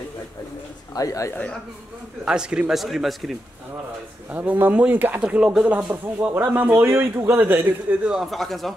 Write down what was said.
Ay ay ay, ice cream, ice cream, ice cream. Abo maamooyinka catarka loo gado lahaa, barfuunka waraa maama hooyooyinka u gadada. Eedada anfaca kan soo.